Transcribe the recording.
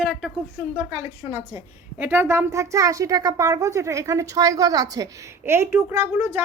একটা খুব সুন্দর কালেকশন আছে, এটার দাম থাকছে 80 টাকা পার গজ। এটা এখানে 6 গজ আছে। এই টুকরাগুলো।